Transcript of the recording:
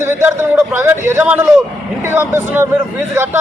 విద్యార్థులను కూడా ప్రైవేట్ యజమానులు ఇంటికి పంపిస్తున్నారు. మీరు ఫీజు కట్టాలి.